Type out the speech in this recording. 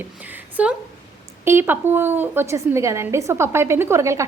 So ఈ పప్పు వచ్చేసింది కదండి. సో పప్పు అయిపోయింది, కూరగాయలు కట్.